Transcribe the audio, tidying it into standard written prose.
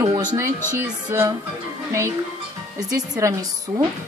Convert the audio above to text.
Пирожное cheese cake. Здесь тирамису.